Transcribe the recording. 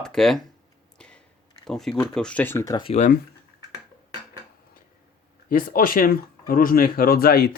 Tą figurkę już wcześniej trafiłem. Jest 8 różnych rodzajów.